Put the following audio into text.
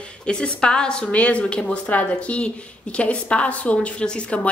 Esse espaço mesmo que é mostrado aqui, e que é o espaço onde Francisca